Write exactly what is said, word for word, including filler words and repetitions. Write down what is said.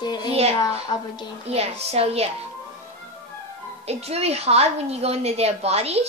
Yeah. In uh, other gameplays. Yeah, so yeah. It's really hard when you go into their bodies.